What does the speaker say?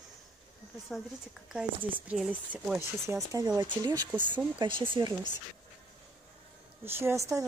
Посмотрите, какая здесь прелесть. Ой, сейчас я оставила тележку с сумкой, сейчас вернусь. Еще я оставила.